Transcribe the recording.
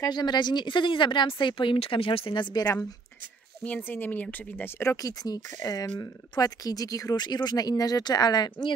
każdym razie niestety nie zabrałam sobie pojemniczka, myślałam, że sobie nazbieram między innymi, nie wiem czy widać, rokitnik, płatki dzikich róż i różne inne rzeczy, ale nie